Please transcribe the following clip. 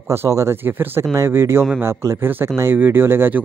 आपका स्वागत है फिर से एक नए वीडियो में। मैं आपके लिए फिर से एक नई वीडियो लेकर आ चुका।